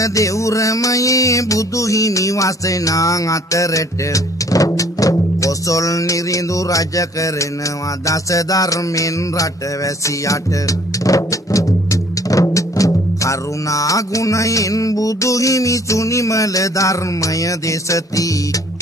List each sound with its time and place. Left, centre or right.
0.0 s music: left